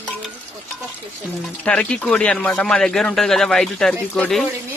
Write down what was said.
Turkey కోడి అన్నమాట. మా దగ్గర ఉంటది కదా వైట్ టర్కీ కోడి.